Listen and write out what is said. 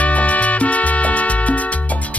(no speech)